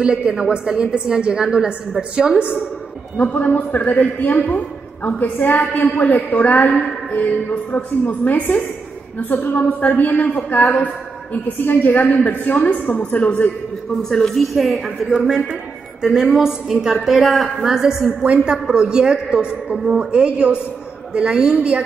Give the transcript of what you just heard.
Que en Aguascalientes sigan llegando las inversiones. No podemos perder el tiempo, aunque sea tiempo electoral en los próximos meses. Nosotros vamos a estar bien enfocados en que sigan llegando inversiones, como se los dije anteriormente. Tenemos en cartera más de 50 proyectos como ellos de la India.